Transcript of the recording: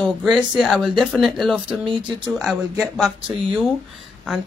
Gracie, I will definitely love to meet you too. I will get back to you and